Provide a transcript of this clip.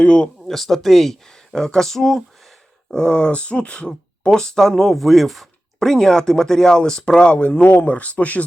Статей КАСУ суд постановив прийняти матеріали справи номер 160.